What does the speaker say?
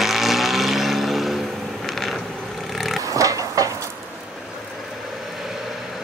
(no speech)